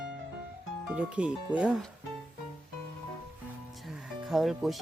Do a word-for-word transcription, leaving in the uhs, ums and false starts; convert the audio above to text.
이렇게 있고요. 자, 가을꽃이.